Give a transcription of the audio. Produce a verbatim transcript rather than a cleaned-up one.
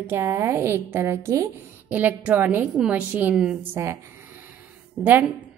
क्या है? एक तरह की इलेक्ट्रॉनिक मशीन्स है। Then.